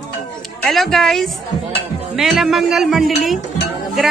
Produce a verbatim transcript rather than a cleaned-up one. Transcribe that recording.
Hello guys, मेला मंगल मंडली।